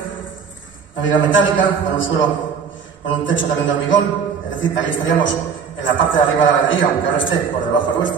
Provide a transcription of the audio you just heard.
Una viga metálica con un suelo, con un techo también de hormigón, es decir, ahí estaríamos en la parte de arriba de la galería, aunque ahora esté por debajo nuestro.